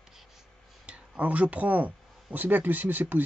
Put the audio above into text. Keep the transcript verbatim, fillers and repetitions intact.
Alors je prends, on sait bien que le sinus est positif.